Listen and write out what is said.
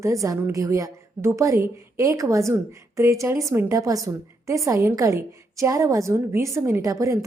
जाणून घेऊया. दुपारी 1 वाजून 43 मिनिटापासून ते सायंकाळी 4 वाजून 20 मिनिटापर्यंत.